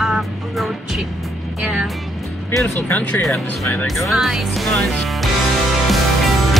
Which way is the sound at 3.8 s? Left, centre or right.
Centre.